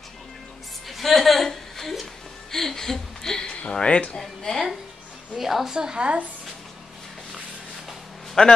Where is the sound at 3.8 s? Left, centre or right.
Left.